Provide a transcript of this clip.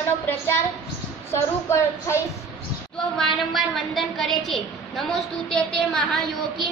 પ્રચાર શરૂ થઈ. તો વારંવાર વંદન કરે છે. નમોસ્તુતે તે મહાયોગી.